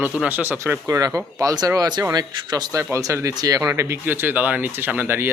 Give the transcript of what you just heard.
নতুন আসো, সাবস্ক্রাইব করে রাখো। পালসারও আছে, অনেক সস্তায় পালসার দিচ্ছি। এখন একটা বিক্রি হচ্ছে, দাদারা নিচ্ছে, সামনে দাঁড়িয়ে।